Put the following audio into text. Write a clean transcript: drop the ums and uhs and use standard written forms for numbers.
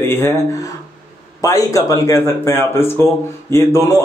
है, पाई कपल कह सकते हैं आप इसको। ये दोनों।